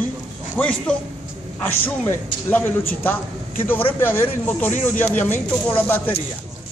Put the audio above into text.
Questo assume la velocità che dovrebbe avere il motorino di avviamento con la batteria.